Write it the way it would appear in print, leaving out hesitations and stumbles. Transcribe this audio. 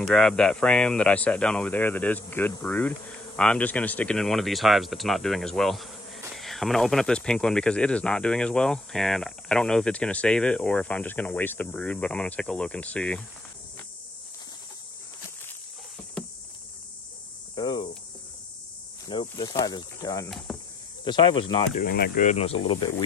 Grab that frame that I sat down over there that is good brood. I'm just gonna stick it in one of these hives that's not doing as well. I'm gonna open up this pink one because it is not doing as well, and I don't know if it's gonna save it or if I'm just gonna waste the brood, but I'm gonna take a look and see. Oh, nope, this hive is done. This hive was not doing that good and was a little bit weak.